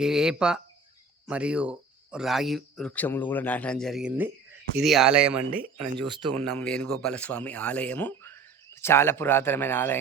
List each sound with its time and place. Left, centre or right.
0.0 s speech: centre
5.4 s speech: right
6.6 s speech: centre